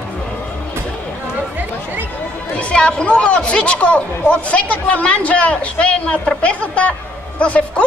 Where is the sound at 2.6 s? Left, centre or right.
Centre.